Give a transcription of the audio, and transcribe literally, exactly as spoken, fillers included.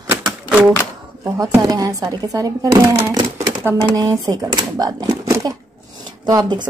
तो बहुत सारे हैं, सारे के सारे बिखर गए हैं, तब मैंने सही कर दिया बाद में, ठीक है। तो आप देख सकते।